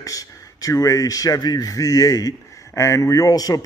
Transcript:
To a Chevy V8, and we also